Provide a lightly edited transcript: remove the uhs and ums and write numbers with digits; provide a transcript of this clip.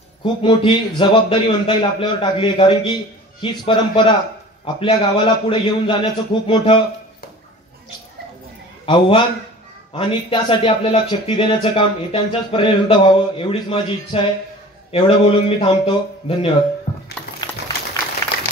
खूप मोठी जबाबदारी म्हणता येईल आपल्यावर टाकली आहे, कारण की हीच परंपरा आपल्या गावाला पुढे घेऊन जाण्याचं खूप मोठं आव्हान आणि त्यासाठी आपल्याला शक्ती देण्याचं काम हे त्यांच्याच पर्यंत व्हावं एवढीच माझी इच्छा आहे. एवढं बोलून मी थांबतो. धन्यवाद.